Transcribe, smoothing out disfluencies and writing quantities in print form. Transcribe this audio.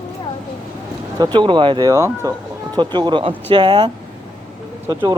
저쪽으로 가야 돼요. 저쪽으로, 자, 저쪽으로.